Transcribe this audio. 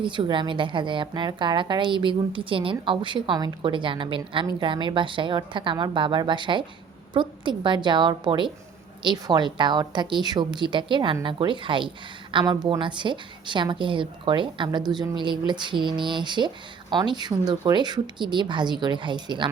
কিছু গ্রামে দেখা যায়। আপনারা কারা কারা এই বেগুনটি চেনেন অবশ্যই কমেন্ট করে জানাবেন। আমি গ্রামের বাসায় অর্থাৎ আমার বাবার বাসায় প্রত্যেকবার যাওয়ার পরে এই ফলটা অর্থাৎ এই সবজিটাকে রান্না করে খাই। আমার বোন আছে, সে আমাকে হেল্প করে। আমরা দুজন মিলে এগুলো ছিঁড়ে নিয়ে এসে অনেক সুন্দর করে শুটকি দিয়ে ভাজি করে খাইছিলাম।